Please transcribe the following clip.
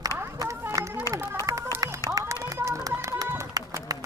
愛鳥会の皆様、誠におめでとうございます。